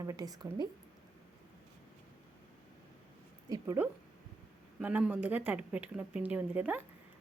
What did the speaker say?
పెట్టేసుకోండి. ఇప్పుడు మనం ముందుగా తడిపి పెట్టుకున్న పిండి ఉంది కదా,